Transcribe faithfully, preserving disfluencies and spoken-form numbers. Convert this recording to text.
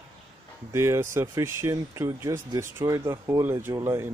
They are sufficient to just destroy the whole Azolla in.